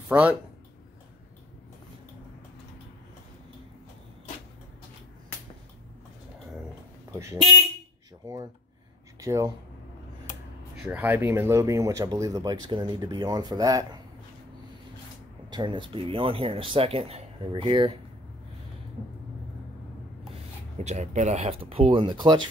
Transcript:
Front. And push in your horn, your kill, your high beam and low beam, which I believe the bike's going to need to be on for that. I'll turn this baby on here in a second, over here, which I bet I have to pull in the clutch.